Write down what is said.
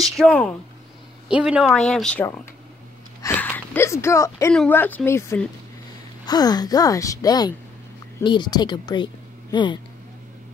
Strong. Even though I am strong. This girl interrupts me for... Oh, gosh, dang. Need to take a break. Man.